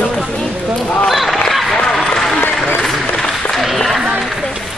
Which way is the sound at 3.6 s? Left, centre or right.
Centre.